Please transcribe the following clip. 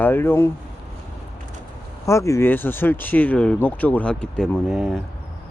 재활용하기 위해서 설치를 목적으로 했기 때문에.